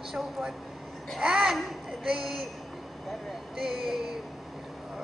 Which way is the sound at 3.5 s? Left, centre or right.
Centre.